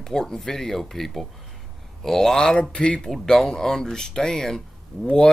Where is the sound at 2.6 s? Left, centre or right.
Left.